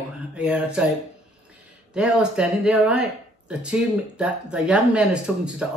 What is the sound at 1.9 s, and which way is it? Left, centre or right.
Speech, centre.